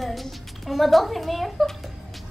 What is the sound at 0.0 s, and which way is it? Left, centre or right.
A child's voice, centre.